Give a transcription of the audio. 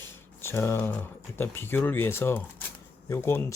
자, 일단 비교를 위해서 요건.